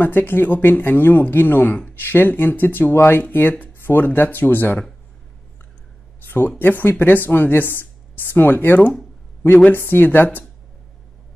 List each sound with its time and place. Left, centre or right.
0.0 s speech: left
6.2 s speech: left